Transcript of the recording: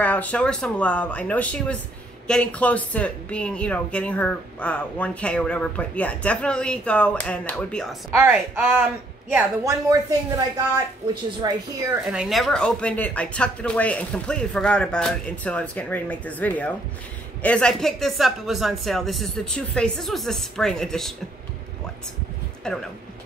Out, show her some love. I know she was getting close to being, you know, getting her 1K or whatever, but yeah, definitely go, and that would be awesome. All right, yeah, the one more thing that I got, which is right here, and I never opened it. I tucked it away and completely forgot about it until I was getting ready to make this video, is I picked this up. It was on sale. This is the Too Faced. This was the spring edition. What? I don't know.